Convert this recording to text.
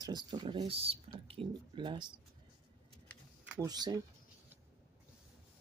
$3 para quien las use.